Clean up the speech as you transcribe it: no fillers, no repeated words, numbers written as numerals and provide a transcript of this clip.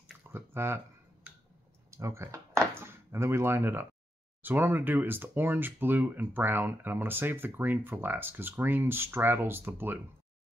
Clip that. Okay, and then we line it up. So what I'm going to do is the orange, blue, and brown, and I'm going to save the green for last because green straddles the blue.